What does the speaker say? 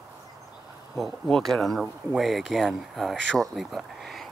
We'll get underway again shortly, but